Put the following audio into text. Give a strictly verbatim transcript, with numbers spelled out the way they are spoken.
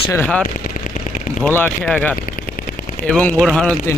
হাট, ভোলা খেয়াঘাট এবং বোরহানউদ্দিন।